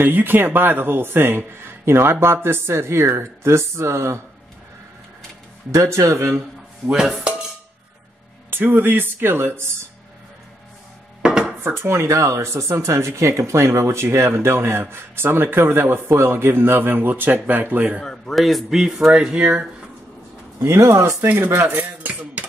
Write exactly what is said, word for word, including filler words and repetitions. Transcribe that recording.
You can't buy the whole thing. You know, I bought this set here, this uh, Dutch oven with two of these skillets for twenty dollars. So sometimes you can't complain about what you have and don't have. So I'm gonna cover that with foil and give it in the oven. We'll check back later. Our braised beef right here. You know, I was thinking about adding some